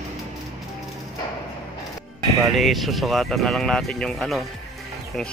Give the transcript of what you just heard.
Bali, susukatan na lang natin yung ano, yung